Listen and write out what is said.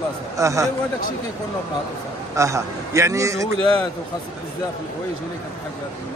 وهذاك الشيء كيكون نقاط وصافي. يعني مجهودات وخاصك بزاف الحوايج اللي كتحقق.